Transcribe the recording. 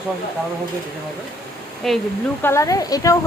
Colour হবে, design হবে। এই যে ব্লু কালারের, এটাও।